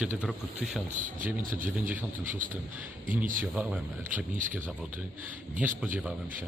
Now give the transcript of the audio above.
Kiedy w roku 1996 inicjowałem trzebińskie zawody, nie spodziewałem się,